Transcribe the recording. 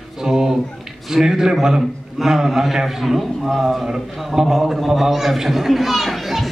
So స్నేహితులే బలం నా క్యాప్షన్, మా బావ క్యాప్షన్.